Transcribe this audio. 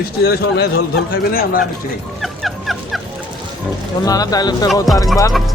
মিষ্টি যারা সবাই ঝোল ঝোল খাইবে না, আমরা মিষ্টি খাই। তোর নানা ডায়লগটা কত আরেকবার।